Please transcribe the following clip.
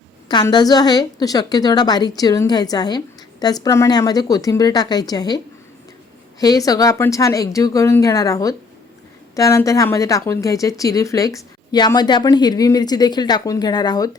कांदा जो आहे तो शक्य तेवढा बारीक चिरून घ्यायचा आहे. त्याचप्रमाणे यामध्ये कोथिंबीर टाकायची आहे. हे सगळं आपण छान एकजीव करून घेणार आहोत. त्यानंतर ह्यामध्ये टाकून घ्यायचे चिली फ्लेक्स. यामध्ये आपण हिरवी मिरची देखील टाकून घेणार आहोत.